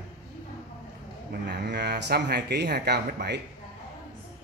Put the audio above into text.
Mình nặng 62 kg ha, cao 1m7.